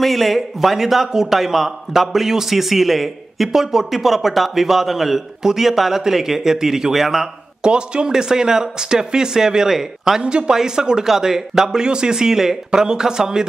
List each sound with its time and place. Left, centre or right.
0.0 s a man's voice: centre
7.6 s speech: right; by 10.2 s centre
10.2 s speech: right
10.5 s speech: right